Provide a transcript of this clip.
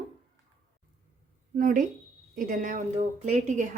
ನೋಡಿ, ಇದನ್ನು ಒಂದು ಪ್ಲೇಟಿಗೆ.